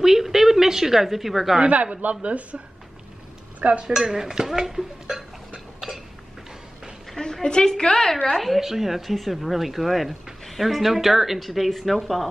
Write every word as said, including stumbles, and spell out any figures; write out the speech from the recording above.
We, they would miss you guys if you were gone. Levi would love this. It's got sugar in it. It tastes good, right? Actually, yeah, it tasted really good. There was no dirt in today's snowfall.